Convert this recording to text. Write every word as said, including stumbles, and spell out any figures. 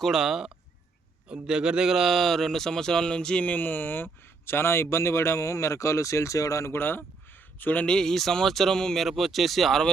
కూడా దగ్గర దగ్గర రెండు సంవత్సరాల నుంచి మేము చాలా ఇబ్బంది పడాము మిరపకాయలు సేల్ చేయడానికి కూడా. చూడండి, ఈ సంవత్సరము మిరప వచ్చేసి అరవై.